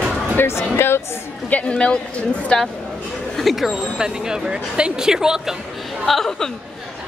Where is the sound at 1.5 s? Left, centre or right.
Centre.